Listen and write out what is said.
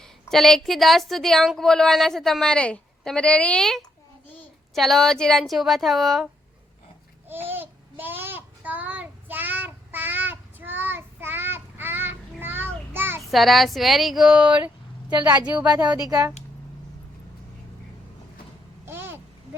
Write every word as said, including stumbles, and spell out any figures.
ચલો, એક થી દસ સુધી અંક બોલવાના છે તમારે. તમે રેડી? ચાલો, ચિરાંશી, ઊભા થાવો. એક, બે, ત્રણ, ચાર, પાંચ, છ, સાત, આઠ, નવ, દસ. સરસ, વેરી ગુડ. ચલો રાજીવ, ઊભા થાવો દીકા. એક.